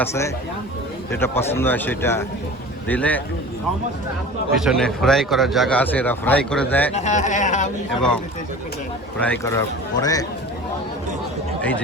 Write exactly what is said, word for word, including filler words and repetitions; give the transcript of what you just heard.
আছে, যেটা পছন্দ হয় সেটা দিলে পিছনে ফ্রাই করার জায়গা আছে, এরা ফ্রাই করে দেয় এবং ফ্রাই করার পরে এই যে।